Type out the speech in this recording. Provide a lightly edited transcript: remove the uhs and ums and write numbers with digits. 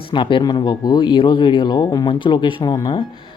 నా పేరు మనుబాబు. ఈరోజు వీడియోలో మంచి లొకేషన్లో ఉన్న